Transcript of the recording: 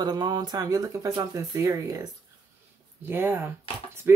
The long term. You're looking for something serious. Yeah. Spirit.